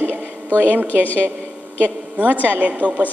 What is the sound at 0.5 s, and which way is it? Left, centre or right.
Speech, right.